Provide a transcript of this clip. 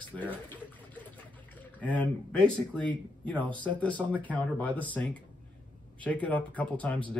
There. And basically, you know, set this on the counter by the sink, shake it up a couple times a day.